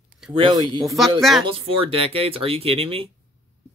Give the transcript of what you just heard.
Really? Well, fuck that. Almost 4 decades? Are you kidding me?